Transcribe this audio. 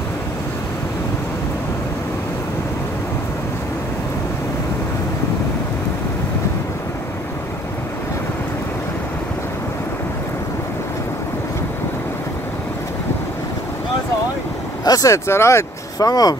Is dit alright? Vang hom.